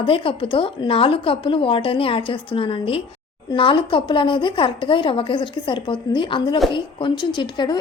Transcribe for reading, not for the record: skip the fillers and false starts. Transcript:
అదే కప్పుతో 4 కప్పులు వాటర్ని యాడ్ చేస్తున్నానండి. 4 కప్పులు అనేది కరెక్ట్గా ఈ రవ్వ కేసరికి సరిపోతుంది. అందులోకి కొంచెం చిటికెడు